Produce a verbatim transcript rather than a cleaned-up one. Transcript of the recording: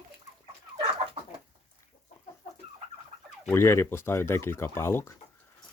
В вольєрі поставив декілька палок.